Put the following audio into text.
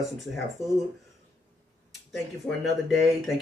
To have food. Thank you for another day. Thank